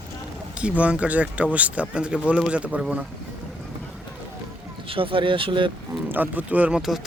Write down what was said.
কি ভয়ঙ্কর যে একটা অবস্থা, আপনাদেরকে বলে বোঝাতে পারবো না। সফারি আসলে অদ্ভুতের মতো।